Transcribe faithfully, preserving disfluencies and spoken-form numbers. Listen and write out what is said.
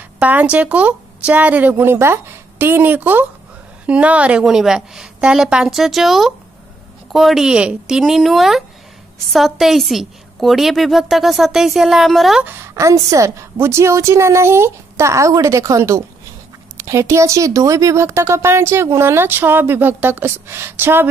ପାଞ୍ଚକୁ ଚାରିରେ ଗୁଣିବା, ତିନିକୁ ନଅରେ ଗୁଣିବା, ତାହେଲେ ପାଞ୍ଚ ଚଉ କୋଡ଼ିଏ, ତିନି ନୂଆ ସତେଇଶ। କୋଡ଼ିଏ ବିଭକ୍ତକ ସତେଇଶ ହେଲା ଆମର ଆନ୍ସର। ବୁଝି ହେଉଛି ନା ନାହିଁ? ତ ଆଉ ଗୋଟେ ଦେଖନ୍ତୁ, ଏଠି ଅଛି ଦୁଇ ବିଭକ୍ତକ ପାଞ୍ଚ ଗୁଣନ ଛଅ ବିଭକ୍ତକ ଛଅ।